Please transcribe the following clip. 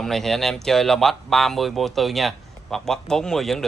Này thì anh em chơi loa bass 30 vô tư nha, hoặc bass 40 vẫn được.